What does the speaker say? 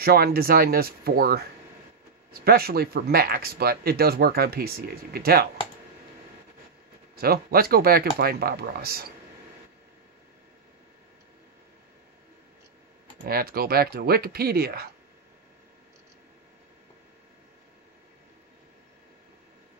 Sean designed this especially for Macs, but it does work on PC, as you can tell. So, let's go back and find Bob Ross. Let's go back to Wikipedia.